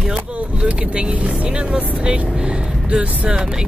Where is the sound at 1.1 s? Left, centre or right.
Right.